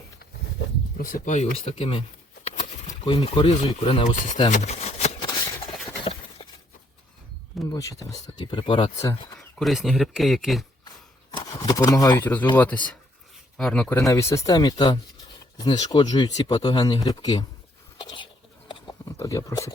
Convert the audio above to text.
Просипаю ось такою мікоризою кореневу систему. Ну, бачите, ось такий препарат. Це корисні грибки, які допомагають розвиватись гарно кореневій системі та знешкоджують ці патогенні грибки. Отак я просипаю.